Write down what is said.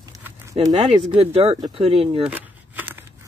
Then that is good dirt to put in your